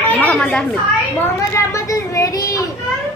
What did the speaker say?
Mohammed Ahmed. Mohammed Ahmed is very.